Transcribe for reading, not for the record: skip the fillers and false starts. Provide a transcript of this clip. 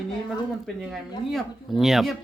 นี้ไม่รู้มันเป็นยังไงมันเงียบ มันเงียบ เงียบ